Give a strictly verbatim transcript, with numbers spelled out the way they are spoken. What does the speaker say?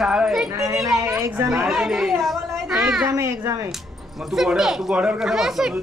नाही नाही, एक्झाम आहे, एक्झाम आहे, एक्झाम आहे. मग तू गोड्या तू गोड्यावर कसा बसला?